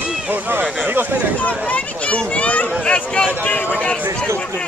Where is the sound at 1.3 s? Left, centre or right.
Left.